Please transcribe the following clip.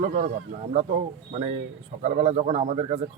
ঘটনা। আমরা তো মানে সকালবেলা যখন আমাদের কাছে